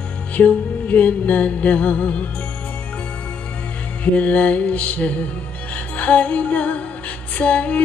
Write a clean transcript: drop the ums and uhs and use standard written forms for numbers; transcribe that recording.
永远难了，愿来生还能再。